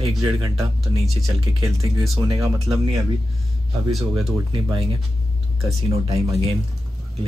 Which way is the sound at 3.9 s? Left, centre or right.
Centre.